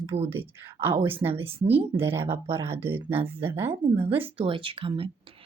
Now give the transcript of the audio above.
Будить, а ось навесні дерева порадують нас зеленими листочками.